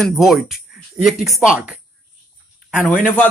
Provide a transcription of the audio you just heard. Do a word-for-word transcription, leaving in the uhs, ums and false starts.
Void electric spark. And whenever